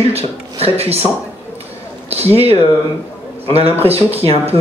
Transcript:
Culte très puissant, qui est, on a l'impression qu'il est un peu